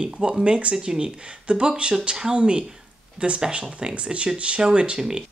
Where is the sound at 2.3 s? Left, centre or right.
Right.